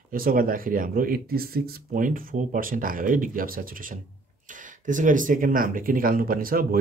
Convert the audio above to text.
यसो गर्दाखेरि हाम्रो 86.4% आयो है degree of saturation. त्यसै गरी सेकेन्डमा हामीले के निकाल्नुपर्ने छ?